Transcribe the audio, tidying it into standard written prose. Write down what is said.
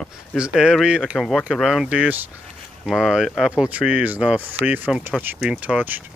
It's airy, I can walk around this. My apple tree is now free from being touched.